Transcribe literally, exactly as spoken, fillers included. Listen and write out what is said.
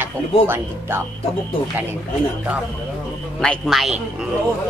Akong kuwan dito. Tabok to. Kanin Ano? Mike Mike. Mm.